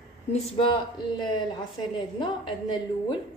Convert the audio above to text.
بالنسبة للعصير اللي عندنا الأول.